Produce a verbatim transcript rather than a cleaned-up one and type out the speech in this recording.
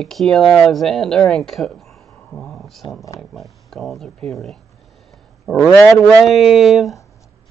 Nickeil Alexander and Co- oh, sounds like my going through puberty. Red Wave.